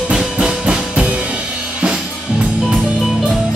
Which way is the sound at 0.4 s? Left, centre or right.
Centre.